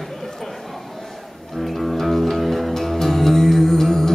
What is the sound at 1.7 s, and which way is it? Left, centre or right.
Music, centre.